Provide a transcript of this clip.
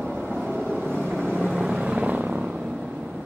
(no speech)